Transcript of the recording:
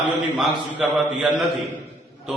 વાલીઓની માંગ સ્વીકારવા તૈયાર નથી. તો